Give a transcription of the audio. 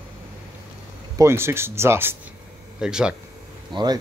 0.6 just exact. All right.